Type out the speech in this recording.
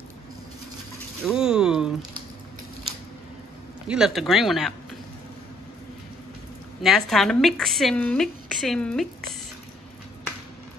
Ooh. You left the green one out. Now it's time to mix and mix and mix.